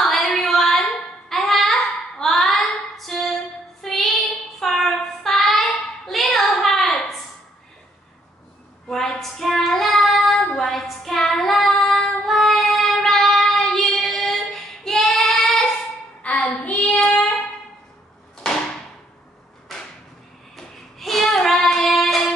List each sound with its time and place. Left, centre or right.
0.0 s a sound: centre
1.3 s child singing: centre
8.8 s child singing: centre
16.2 s child singing: left
20.5 s child singing: centre